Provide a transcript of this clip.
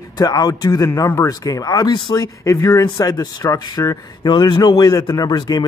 to outdo the numbers game. Obviously, if you're inside the structure, you know, there's no way that the numbers game